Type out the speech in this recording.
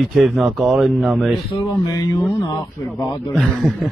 Թևն ա, Կարենն ա մեր։ Այսօրվա մենյուն ախպեր Բադրջան։